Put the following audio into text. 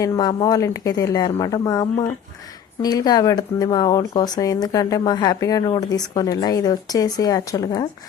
నేను మా అమ్మ వాళ్ళ ఇంటికి అయితే వెళ్ళాను అనమాట. మా అమ్మ నీళ్ళు కాబెడుతుంది మా వాడి కోసం, ఎందుకంటే మా హ్యాపీగా కూడా తీసుకొని వెళ్ళా. ఇది వచ్చేసి యాక్చువల్గా.